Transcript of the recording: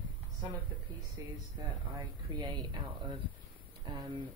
Some of the pieces that I create out of